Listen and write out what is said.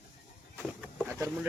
तर मंडळी.